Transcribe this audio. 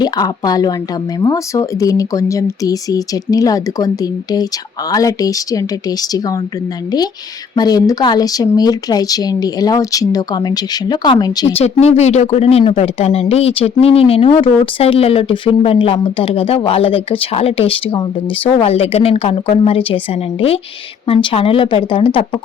ఆపాలు అంటాం మేము. సో దీన్ని కొంచెం తీసి చట్నీలో అద్దుకొని తింటే చాలా టేస్టీ అంటే టేస్టీగా ఉంటుందండి. మరి ఎందుకు ఆలస్యం, మీరు ట్రై చేయండి. ఎలా వచ్చిందో కామెంట్ సెక్షన్లో కామెంట్ చేయండి. ఈ చట్నీ వీడియో కూడా నేను పెడతానండి. ఈ చట్నీని నేను రోడ్ సైడ్లలో టిఫిన్ బండ్లు అమ్ముతారు కదా, వాళ్ళ దగ్గర చాలా టేస్టీగా ఉంటుంది. సో వాళ్ళ దగ్గర నేను కనుక్కొని మరీ చేశానండి. మన ఛానల్లో పెడతాను, తప్పకుండా.